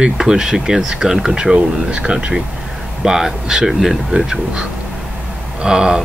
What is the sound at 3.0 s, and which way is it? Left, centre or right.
Speech, centre.